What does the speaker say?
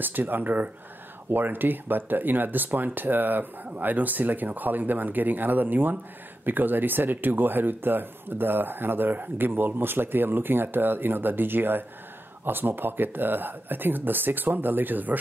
Still under warranty, but you know, at this point I don't see like, you know, calling them and getting another new one, because I decided to go ahead with the another gimbal. Most likely I'm looking at you know, the DJI Osmo Pocket, I think the 6 one, the latest version.